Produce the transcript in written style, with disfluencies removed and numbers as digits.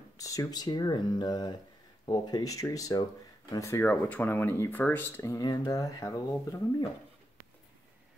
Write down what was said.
Soups here and a little pastry, so I'm going to figure out which one I want to eat first and have a little bit of a meal.